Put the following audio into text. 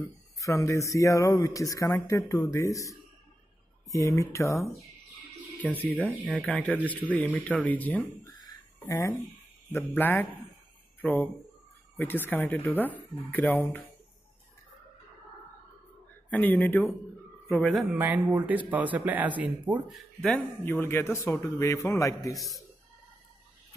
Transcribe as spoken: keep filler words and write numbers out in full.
From the C R O which is connected to this emitter, you can see that I connected this to the emitter region, and the black probe which is connected to the ground. And you need to provide the nine voltage power supply as input. Then you will get the sawtooth waveform like this.